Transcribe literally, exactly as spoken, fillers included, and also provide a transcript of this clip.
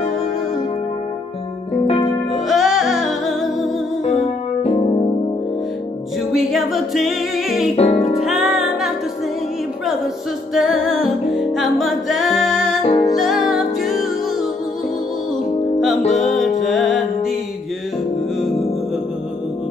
Oh, do we ever take the time out to say, brother, sister, how much I love you, how much I need you?